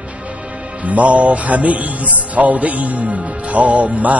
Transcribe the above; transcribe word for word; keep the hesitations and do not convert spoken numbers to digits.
ما همه ایستاده ایم تا.